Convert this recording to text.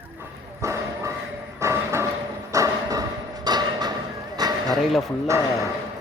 கரையில் ஃபுல்லாக.